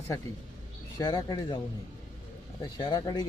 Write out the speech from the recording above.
साठी शहराकडे जाऊ नये. आता शहराकडे.